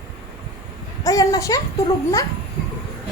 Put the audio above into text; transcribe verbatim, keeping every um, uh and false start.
Ayan na siya, tulog na.